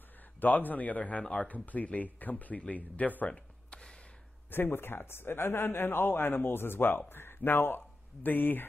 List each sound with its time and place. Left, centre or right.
0.4 s speech: left
4.5 s a man's voice: left